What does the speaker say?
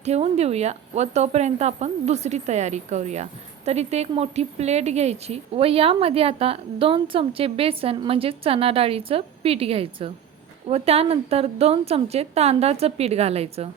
ठेवून देऊया व तोपर्यंत आपण दुसरी तयारी करूया. तर इथे एक मोठी प्लेट घ्यायची व यामध्ये आता 2 चमचे बेसन म्हणजे चणा डाळीचं पीठ घ्यायचं व त्यानंतर 2 चमचे तांदळाचं पीठ घालायचं.